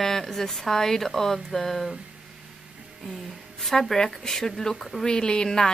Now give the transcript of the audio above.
The side of the fabric should look really nice.